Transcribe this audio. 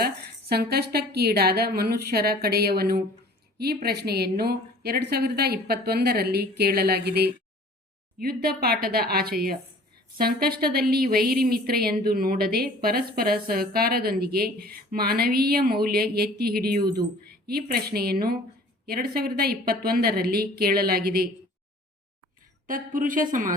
ಸಂಕಷ್ಟಕ್ಕೀಡಾದ ಮನುಷ್ಯರ ಕಡೆಯವನು. ಈ ಪ್ರಶ್ನೆಯನ್ನು 2021ರಲ್ಲಿ ಕೇಳಲಾಗಿದೆ. ಯುದ್ಧ ಪಾಠದ ಆಶಯ: ಸಂಕಷ್ಟದಲ್ಲಿ ವೈರಿ ಮಿತ್ರ ಎಂದು ನೋಡದೆ ಪರಸ್ಪರ ಸಹಕಾರದೊಂದಿಗೆ ಮಾನವೀಯ ಮೌಲ್ಯ ಎತ್ತಿ ಹಿಡಿಯುವುದು. ಈ ಪ್ರಶ್ನೆಯನ್ನು 2021ರಲ್ಲಿ ಕೇಳಲಾಗಿದೆ. ತತ್ಪುರುಷ ಸಮಾಸ.